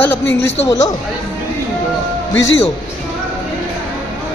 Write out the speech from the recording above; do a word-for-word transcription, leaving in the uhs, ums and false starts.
अपनी इंग्लिश तो बोलो। बिजी हो।